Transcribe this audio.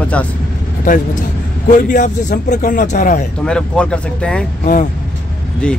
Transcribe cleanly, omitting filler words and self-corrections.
50। 2850। कोई भी आपसे संपर्क करना चाह रहा है तो मेरे को कॉल कर सकते हैं। हाँ जी।